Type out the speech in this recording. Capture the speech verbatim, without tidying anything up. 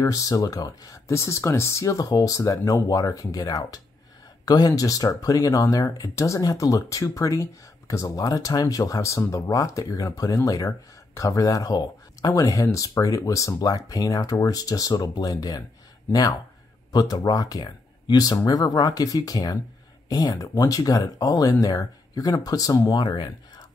Silicone. This is gonna seal the hole so that no water can get out. Go ahead and just start putting it on there. It doesn't have to look too pretty because a lot of times you'll have some of the rock that you're gonna put in later cover that hole. I went ahead and sprayed it with some black paint afterwards just so it'll blend in. Now, put the rock in. Use some river rock if you can. And once you got it all in there, you're gonna put some water in.